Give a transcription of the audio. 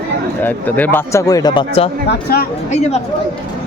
একটা বাচ্চা কই? এটা বাচ্চা? বাচ্চা এই যে বাচ্চা।